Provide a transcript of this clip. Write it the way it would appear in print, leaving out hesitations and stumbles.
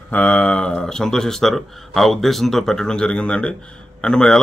సంతోషిస్తారు. ఆ ఉద్దేశంతో పెట్టడం జరిగిందండి. అంటే మరి ఎలా